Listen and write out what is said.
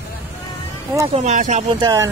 Los Mas, ngapunten.